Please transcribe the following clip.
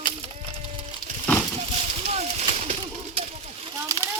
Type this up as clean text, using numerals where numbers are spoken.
తమ్ముడు.